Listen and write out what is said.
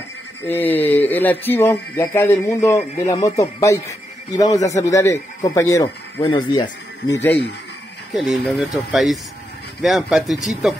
El archivo de acá del mundo de la moto bike. Y vamos a saludar, compañero. Buenos días, mi rey. Qué lindo nuestro país. Vean, Patrichito.